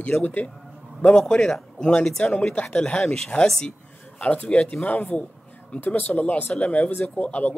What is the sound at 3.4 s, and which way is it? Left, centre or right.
Speech, centre.